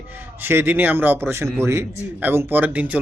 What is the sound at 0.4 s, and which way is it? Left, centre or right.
A man's voice, right.